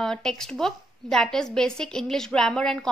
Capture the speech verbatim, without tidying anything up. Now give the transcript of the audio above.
text book, that is Basic English Grammar and